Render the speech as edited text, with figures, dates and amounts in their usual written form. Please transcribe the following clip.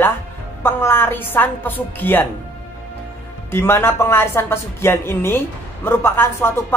Penglarisan pesugihan, di mana penglarisan pesugihan ini merupakan suatu